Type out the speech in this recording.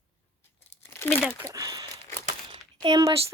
Bir dakika. En başta.